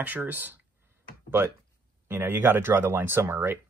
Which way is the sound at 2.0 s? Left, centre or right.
Right.